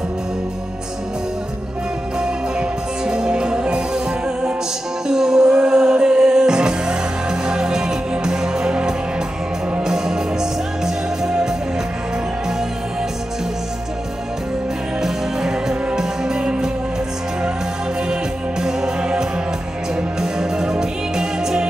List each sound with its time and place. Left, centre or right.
2.1 s music: centre
15.0 s music: centre
18.6 s music: centre